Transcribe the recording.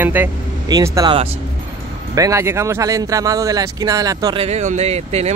Instaladas. Venga, llegamos al entramado de la esquina de la Torre D, donde tenemos